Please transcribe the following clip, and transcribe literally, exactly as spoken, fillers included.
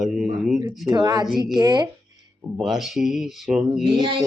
রুদ্ধ আজিকে বাঁশি সঙ্গীত।